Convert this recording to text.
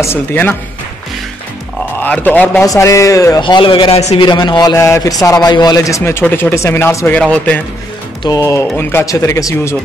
चलती है ना। और तो और बहुत सारे हॉल वगैरह है, CV Raman hall है, फिर साराभाई हॉल है, जिसमें छोटे छोटे सेमिनार्स वगैरह होते हैं, तो उनका अच्छे तरीके से यूज़ होता है।